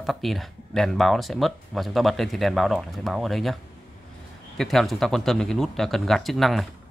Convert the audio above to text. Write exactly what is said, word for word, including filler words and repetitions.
Tắt đi này, đèn báo nó sẽ mất và chúng ta bật lên thì đèn báo đỏ nó sẽ báo ở đây nhá. Tiếp theo là chúng ta quan tâm đến cái nút cần gạt chức năng này.